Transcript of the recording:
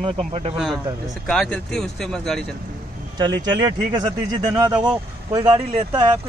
Comfortable better है। जैसे car चलती है उससे मस्त गाड़ी चलती है। चलिए चलिए ठीक है सतीश जी, धन्यवाद। अगर कोई गाड़ी लेता है आपके।